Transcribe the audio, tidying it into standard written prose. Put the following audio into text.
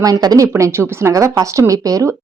అర్థమైంది కదండి. ఇప్పుడు నేను చూపిస్తున్నాను కదా, ఫస్ట్ మీ పేరు.